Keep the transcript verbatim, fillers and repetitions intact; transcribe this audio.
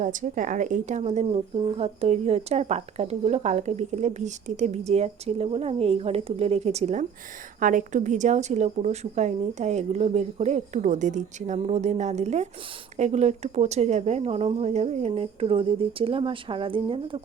আছে। আর এইটা আমাদের নতুন ঘর তৈরি হচ্ছে। আর পাটকাঠিগুলো কালকে বিকেলে বৃষ্টিতে ভিজে যাচ্ছিলো বলে আমি এই ঘরে তুলে রেখেছিলাম, আর একটু ভিজাও ছিল, পুরো শুকায়নি, তাই এগুলো বের করে একটু রোদে দিচ্ছিলাম। রোদে না দিলে এগুলো একটু পচে যাবে, নরম হয়ে যাবে, এই জন্য একটু রোদে দিচ্ছিলাম। আর সারাদিন জানো তো।